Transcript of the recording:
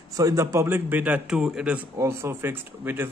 So in the public beta 2, it is also fixed, which is